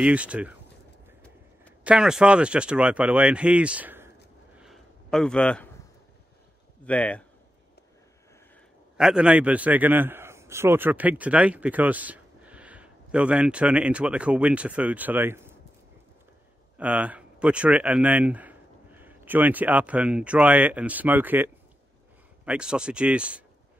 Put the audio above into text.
Used to. Tamara's father's just arrived, by the way, and he's over there. At the neighbours, they're going to slaughter a pig today because they'll then turn it into what they call winter food. So they butcher it and then joint it up and dry it and smoke it, make sausages.